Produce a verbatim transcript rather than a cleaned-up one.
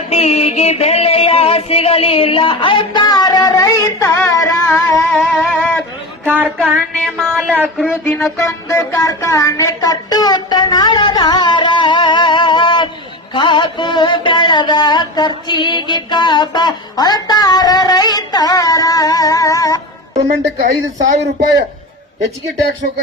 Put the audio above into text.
ಬೀಗಿ ಬೆಲೆಯ ಸಿಗಲಿಲ್ಲ ಅಳ್ತಾರ ರೈತರ. ಕಾರ್ಖಾನೆ ಮಾಲಕರು ದಿನಕ್ಕೊಂದು ಕಾರ್ಖಾನೆ ಕಟ್ಟುತ್ತ ನಡೆದಾರ. ಕಾಬು ಬೆಳೆದ ಖರ್ಚಿಗೆ ಕಾಬ ಅಳ್ತಾರ ರೈತರ. ಗೌರ್ಮೆಂಟ್ ಐದು ಸಾವಿರ ರೂಪಾಯಿ ಹೆಚ್ಚಿಗೆ ಟ್ಯಾಕ್ಸ್.